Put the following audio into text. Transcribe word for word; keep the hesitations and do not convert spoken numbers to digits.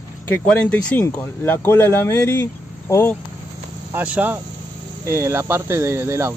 Que cuarenta y cinco, la cola de la Mary o allá eh, la parte de, del auto.